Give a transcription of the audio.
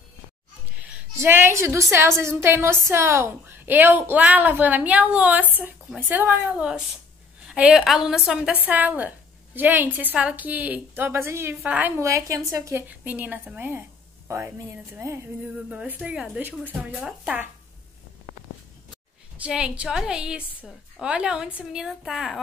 Gente do céu, vocês não têm noção. Eu lá lavando a minha louça, comecei a lavar minha louça. Aí a aluna some da sala. Gente, vocês falam que... Bastante gente fala, ai, moleque, eu não sei o quê. Menina também é? Olha, menina também é? Menina não é legal. Deixa eu mostrar onde ela tá. Gente, olha isso. Olha onde essa menina tá.